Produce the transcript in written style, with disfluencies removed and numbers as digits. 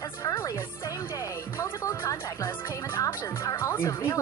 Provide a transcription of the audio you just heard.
As early as same day. Multiple contactless payment options are also available.